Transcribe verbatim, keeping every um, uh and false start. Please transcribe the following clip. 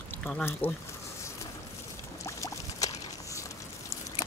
ដល់ណាបង។